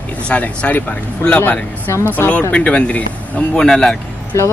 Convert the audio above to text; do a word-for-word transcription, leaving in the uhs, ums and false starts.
இது sorry sorry பாருங்க, ஃபுல்லா பாருங்க, செம்ம ஃபுல்லா ஒரு பிரிண்ட் வந்துருக்கு, ரொம்ப நல்லா இருக்கு. ஃப்ளவர்.